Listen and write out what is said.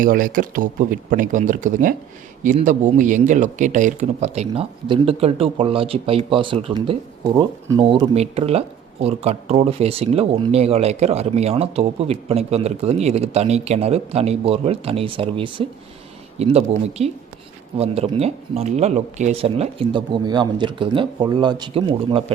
1.25 acre தோப்பு விற்பனைக்கு வந்திருக்குதுங்க. இந்த பூமி எங்கே லொக்கேட் ஆகிருக்குன்னு பார்த்தீங்கன்னா, திண்டுக்கல் டு பொள்ளாச்சி பைபாஸிலிருந்து ஒரு 100 மீட்டரில் ஒரு கட்ரோடு ஃபேஸிங்கில் 1.25 ஏக்கர் அருமையான தோப்பு விற்பனைக்கு வந்திருக்குதுங்க. இதுக்கு தனி கிணறு, தனி போர்வெல், தனி சர்வீஸு இந்த பூமிக்கு வந்துருங்க. நல்ல லொக்கேஷனில் இந்த பூமியும் அமைஞ்சிருக்குதுங்க. பொள்ளாச்சிக்கும் உடுமலைப்பேட்டை.